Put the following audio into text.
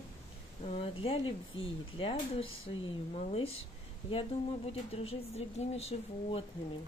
Для любви, для души. Малыш, я думаю, будет дружить с другими животными.